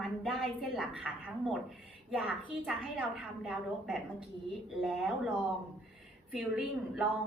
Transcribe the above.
มันได้เส้นหลังขาทั้งหมด อยากที่จะให้เราทำ down dog แบบเมื่อกี้ แล้วลอง feeling ลอง